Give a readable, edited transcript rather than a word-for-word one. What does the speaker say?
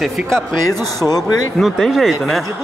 Você fica preso sobre... Não tem jeito, né?